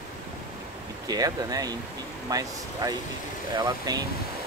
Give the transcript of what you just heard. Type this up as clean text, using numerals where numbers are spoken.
De queda, né? Mas aí ela tem.